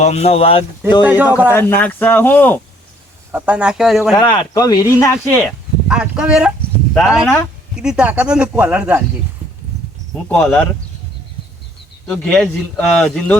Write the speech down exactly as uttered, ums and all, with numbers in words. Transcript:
ગામનો વાઘ તો એ તો ખતરનાક છે હું. ખતરનાક છે રહ્યો પણ. તારા હાડકો વેરી નાખશે. આટકો વેરા. તારા કીધી તાકાત હોય ને કોલર ચાલજે. હું કોલર તો ઘેર જીન- અ, જિંદો.